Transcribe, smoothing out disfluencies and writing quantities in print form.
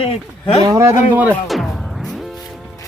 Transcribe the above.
হ্যাঁ, তোমারে।